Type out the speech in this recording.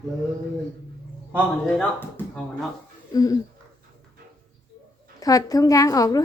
เลย ห้องอันนี้เลยเนาะห้องอันเนาะ อืมๆถอดถุงยางออกดู